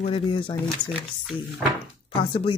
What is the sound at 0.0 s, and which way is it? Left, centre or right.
Speech, left.